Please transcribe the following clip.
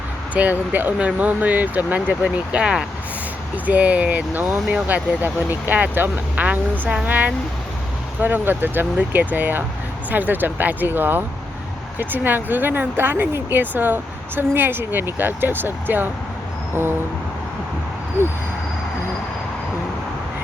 제가 근데 오늘 몸을 좀 만져보니까 이제 노묘가 되다 보니까 좀 앙상한 그런 것도 좀 느껴져요. 살도 좀 빠지고. 그렇지만 그거는 또 하느님께서 섭리하신 거니까 어쩔 수 없죠.